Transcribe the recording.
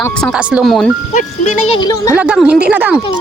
Sangka aslumon. Uy, hindi na yan, hilo na. Hala, gang, hindi na, gang.